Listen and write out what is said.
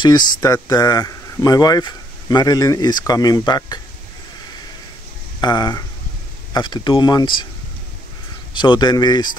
Is that my wife Marilyn is coming back after 2 months, so then we